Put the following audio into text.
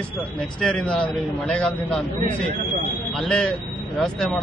Next ಇಯರಿಂದ ಆದರೂ ಈ ಮಳೆಗಾಲದಿಂದ ತುಂಬಿಸಿ ಅಲ್ಲೇ ವ್ಯವಸ್ಥೆ.